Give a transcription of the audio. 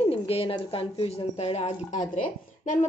ನಿಮಗೆ ಏನಾದರೂ ಕನ್ಫ್ಯೂಸ್ ಅಂತ ಹೇಳಿ ಆದರೆ ನಾನು.